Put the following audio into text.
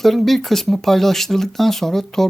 Bir kısmı paylaştırıldıktan sonra.